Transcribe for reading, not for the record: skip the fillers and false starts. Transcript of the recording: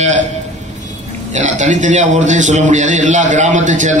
ஏன்னா தனித்தனியாக ஒருத்தரையும் சொல்ல முடியாது, எல்லா கிராமத்தை சேர்ந்த.